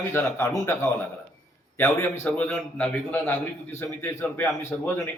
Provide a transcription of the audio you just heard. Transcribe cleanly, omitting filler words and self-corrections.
झाला, काढून टाकावा लागला. त्यावेळी आम्ही सर्वजण वेंगुर्ला नागरिक कृती समितीतर्फे आम्ही सर्वजण.